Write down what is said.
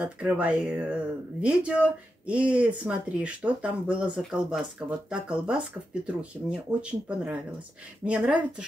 Открывай видео и смотри, что там было за колбаска. Вот та колбаска в Петрухе мне очень понравилась. Мне нравится,